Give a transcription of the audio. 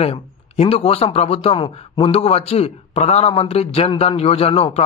ఇందుకోసం ప్రభుత్వం ముందుకు వచ్చి ప్రధానమంత్రి జన్ ధన్ యోజనను.